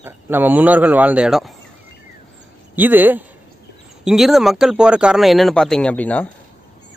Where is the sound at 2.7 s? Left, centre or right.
Centre.